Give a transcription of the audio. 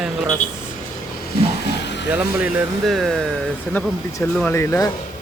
எங்கள் எளம்பிள்ளையிலேருந்து சின்னப்பம்பட்டி செல்லும் வழியில்.